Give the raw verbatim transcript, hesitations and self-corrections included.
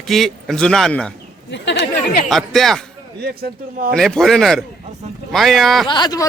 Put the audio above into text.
की जुना अण्णा, आत्या आणि फॉरेनर माया.